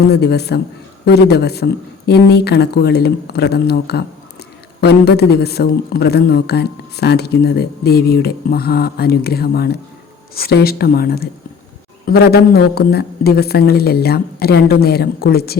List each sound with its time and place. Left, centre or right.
0.1 s a man's voice: left